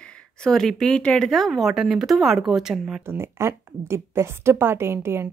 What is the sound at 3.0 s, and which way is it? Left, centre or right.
A woman's voice, right.